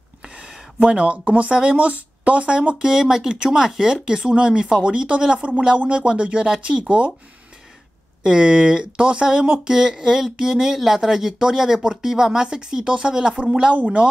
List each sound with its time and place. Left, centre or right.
0.9 s speech: right
2.8 s speech: centre
3.4 s speech: centre; by 6.4 s right
8.2 s speech: centre